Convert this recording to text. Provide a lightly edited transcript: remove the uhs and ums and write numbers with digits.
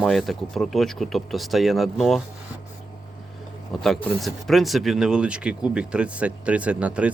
Має таку проточку, тобто стає на дно. Отак, в принципі, невеличкий кубик 30, 30 на 30.